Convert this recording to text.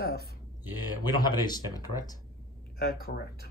Yeah, we don't have an age statement, correct? Correct.